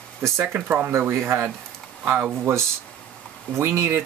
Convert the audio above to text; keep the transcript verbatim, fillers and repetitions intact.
The second problem that we had uh, was we needed